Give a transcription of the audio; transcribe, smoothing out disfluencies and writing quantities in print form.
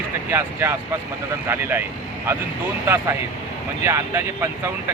टक्के आजच्या आसपास मतदान झालेलं आहे. अजून 2 तास आहेत, म्हणजे अंदाजे 55.